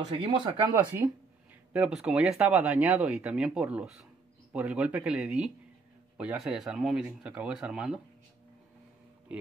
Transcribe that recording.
Lo seguimos sacando así, pero pues como ya estaba dañado y también por el golpe que le di, pues ya se desarmó, miren, se acabó desarmando. Y